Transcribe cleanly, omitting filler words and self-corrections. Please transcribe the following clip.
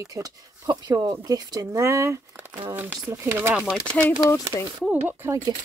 You could pop your gift in there. Just looking around my table to think, oh, what could I gift